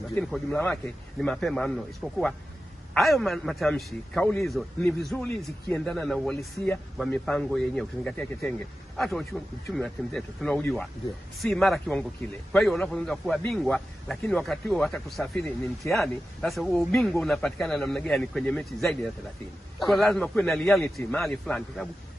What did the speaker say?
Lakini kwa ujumla wake ni mapema mno, isipokuwa hayo matamshi, kauli hizo ni vizuri zikiendana na uhalisia wa mipango yenyewe, ukizingatia Kitenge, hata uchumi wa timu zetu tunaujua, si mara kiwango kile. Kwa hiyo unapozungumza kuwa bingwa, lakini wakati huo hata kusafiri ni mtihani. Sasa huo ubingwa unapatikana namna gani kwenye mechi zaidi ya 30? Kwa lazima kuwe na reality mahali fulani, kwa sababu.